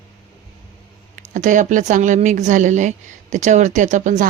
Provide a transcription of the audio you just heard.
आता हे आपलं चांगलं मिक्स झालेलं आहे. त्याच्यावरती आता आपण.